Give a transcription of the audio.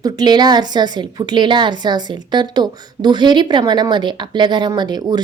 तुटलेला आरसा असेल, फुटलेला आरसा असेल तर तो दुहेरी प्रमाणामध्ये आपल्या घरामध्ये ऊर्जा.